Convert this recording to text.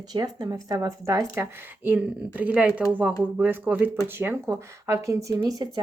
Чесними, все вас вдасться. І приділяйте увагу обов'язково відпочинку, а в кінці місяця.